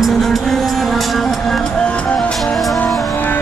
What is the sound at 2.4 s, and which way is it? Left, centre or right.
Music, centre.